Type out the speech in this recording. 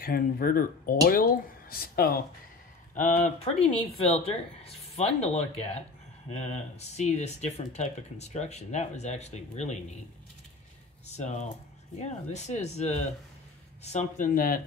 Converter oil. So, pretty neat filter. It's fun to look at. See this different type of construction. That was actually really neat. So, yeah, this is something that